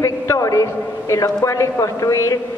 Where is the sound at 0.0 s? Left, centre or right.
Left.